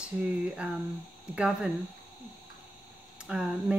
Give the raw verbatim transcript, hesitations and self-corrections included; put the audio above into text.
To um, govern uh,